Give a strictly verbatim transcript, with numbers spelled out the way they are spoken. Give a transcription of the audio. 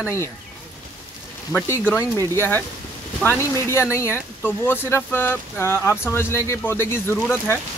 नहीं है, मट्टी ग्रोइंग मीडिया है, पानी मीडिया नहीं है। तो वो सिर्फ आप समझ लें कि पौधे की ज़रूरत है।